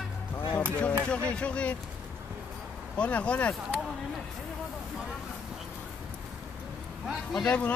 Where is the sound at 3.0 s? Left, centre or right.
Centre.